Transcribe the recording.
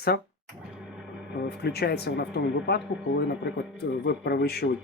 Включається вона в тому випадку, коли, наприклад, ви перевищили.